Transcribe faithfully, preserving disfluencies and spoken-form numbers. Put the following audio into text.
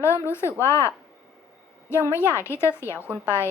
เริ่มรู้สึกว่า ยังไม่อยากที่จะเสียคุณไป